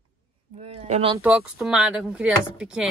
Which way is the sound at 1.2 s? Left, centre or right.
Centre.